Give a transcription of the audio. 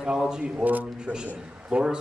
Psychology or nutrition. Laura.